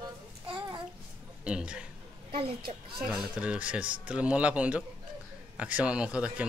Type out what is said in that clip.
Galatjok, ses. Galatjok, ses. Tele mola pongjok. Aksa mamangko dake.